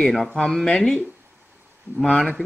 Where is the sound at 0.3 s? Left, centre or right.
Centre.